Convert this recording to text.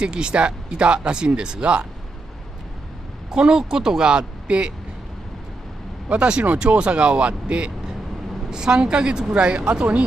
していたらしいんですが、このことがあって、私の調査が終わって3ヶ月ぐらい後に。